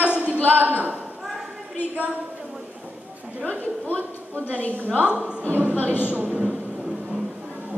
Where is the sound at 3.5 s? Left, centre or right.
Left.